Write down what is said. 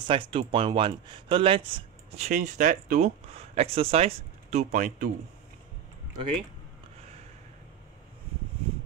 Exercise 2.1. So let's change that to exercise 2.2. Okay.